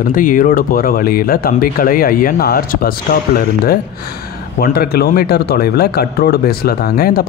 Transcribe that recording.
ஈரோடு போகிற வழியில் தம்பிக்கலை ஐயன் arch bus ஸ்டாப்லேருந்து 1.5 kilometre தொலைவில் கட் ரோடு பேஸில் தாங்க இந்த